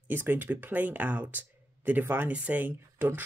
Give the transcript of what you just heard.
is going to be playing out. The divine is saying, don't